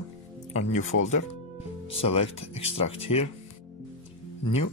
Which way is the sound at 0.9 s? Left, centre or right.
Left.